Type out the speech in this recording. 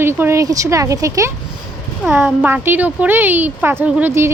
করে রেখেছিল আগে থেকে। মাটির ওপরে এই পাথরগুলো দিয়ে।